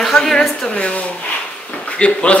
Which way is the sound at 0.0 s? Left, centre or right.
Centre.